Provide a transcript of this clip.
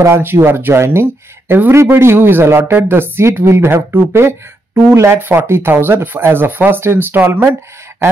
Branch you are joining, everybody who is allotted the seat will have to pay 2,40,000 as a first installment.